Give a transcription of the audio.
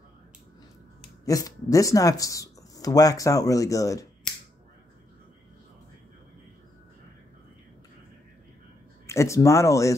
This knife thwacks out really good. Its model is